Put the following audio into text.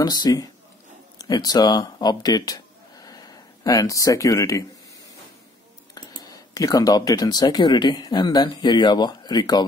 Gonna see it's a update and security. Click on the update and security, and then here you have a recovery.